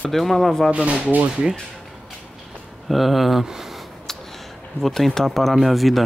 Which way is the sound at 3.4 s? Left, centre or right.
Centre.